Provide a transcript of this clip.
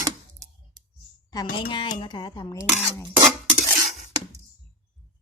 ทำง่ายๆนะคะทำง่ายๆ